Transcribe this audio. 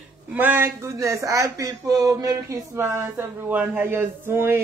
My goodness, hi people, Merry Christmas, everyone. How you doing?